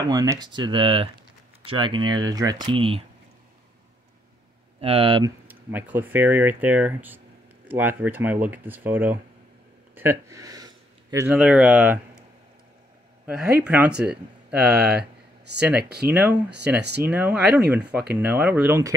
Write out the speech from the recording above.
One next to the Dragonair, the Dratini. My Clefairy right there. Just laugh every time I look at this photo. Here's another, how do you pronounce it? Senekino? Senecino? I don't even fucking know. I don't really don't care.